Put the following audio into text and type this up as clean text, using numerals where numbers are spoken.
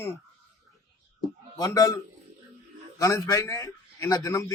ગોંડલ ગણેશભાઈને એના જન્મદિવસ.